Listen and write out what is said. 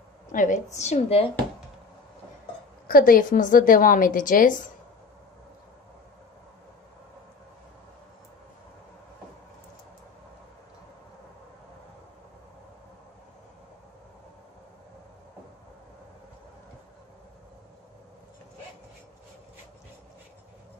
Evet, şimdi kadayıfımızla devam edeceğiz.